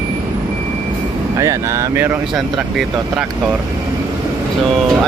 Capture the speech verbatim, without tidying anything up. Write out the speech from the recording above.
Ayan, ah, merong isang truck dito, tractor. So,